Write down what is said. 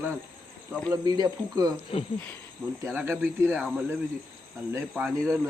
तो आपला बिड्या फुक म्हणून त्याला काय भीती नाही, आम्हाला लय भीती. आणि लय पाणी रे.